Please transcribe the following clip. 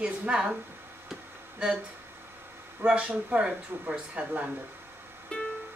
His men that Russian paratroopers had landed.